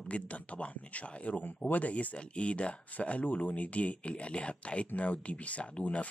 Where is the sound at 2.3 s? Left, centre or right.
Left.